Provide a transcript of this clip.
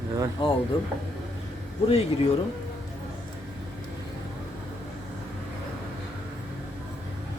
Aldım. Buraya giriyorum.